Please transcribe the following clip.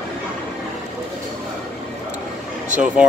So far,